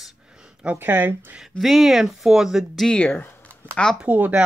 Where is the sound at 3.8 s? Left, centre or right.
Centre.